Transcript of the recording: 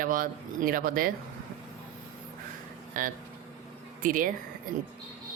নিরাপদে তীরে।